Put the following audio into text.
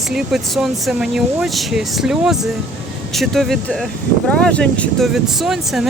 Сліпить сонце мені очі, сльози, чи то від вражень, чи то від сонця.